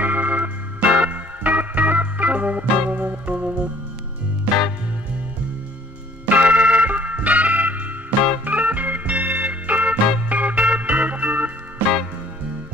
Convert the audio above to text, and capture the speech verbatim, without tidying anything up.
(no speech)